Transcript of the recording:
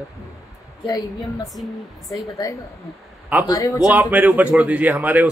क्या EVM machine सही बताएगा? आप वो आप मेरे ऊपर छोड़ दीजिए, हमारे।